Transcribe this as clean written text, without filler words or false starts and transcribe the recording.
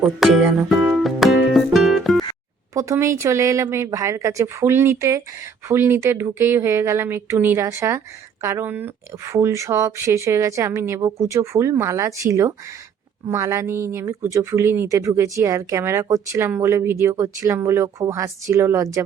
করছে যেন। প্রথমেই চলে এলাম এই ভাইয়ের কাছে ফুল নিতে। ফুল নিতে ঢুকেই হয়ে গেলাম একটু নিরাশা, কারণ ফুল সব শেষ হয়ে গেছে। আমি নেব কুচো ফুল, মালা ছিল, মালা নিয়ে আমি কুচো ফুলই নিতে ঢুকেছি। আর ক্যামেরা করছিলাম বলে, ভিডিও করছিলাম বলে ও খুব হাসছিল, লজ্জা।